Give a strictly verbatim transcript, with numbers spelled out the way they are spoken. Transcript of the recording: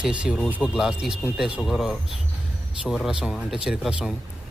చేసి రోజుకో గ్లాస్ తీసుకుంటే షుగర్ షుగర్ రసం అంటే చెరుకు రసం.